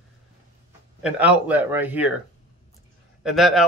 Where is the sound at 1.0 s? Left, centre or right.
Centre.